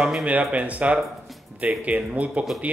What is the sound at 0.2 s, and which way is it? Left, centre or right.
Speech, right.